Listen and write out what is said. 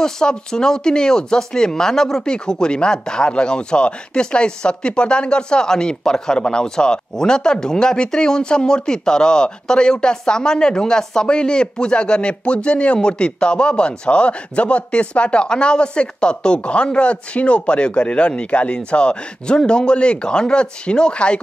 सब चुनौती नै हो जसले मानवरूपी खुकुरीमा धार लगाउँछ, त्यसलाई शक्ति प्रदान गर्छ अनि प्रखर बनाउँछ। हुन त ढुङ्गाभित्रै हुन्छ मूर्ति, तर एउटा सामान्य ढुङ्गा सबैले पूजा गर्ने पूजनीय मूर्ति तब बन्छ जब त्यसबाट अनावश्यक तत्त्व घन र छिनो प्रयोग गरेर निकालिन्छ। जुन ढुङ्गोले घन र छिनो खाएको।